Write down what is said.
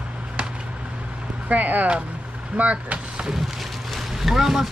Markers. We're almost